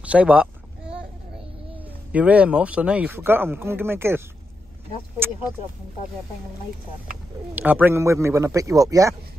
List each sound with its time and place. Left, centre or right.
0.0 s bleat: centre
2.1 s speech: centre
5.2 s speech: centre
7.5 s speech: centre